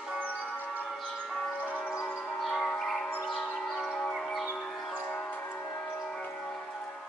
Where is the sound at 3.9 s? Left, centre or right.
Centre.